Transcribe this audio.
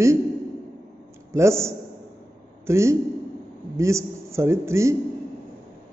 Plus 3b, sorry, 3.